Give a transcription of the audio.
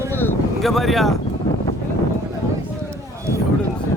இங்கே பாரியா.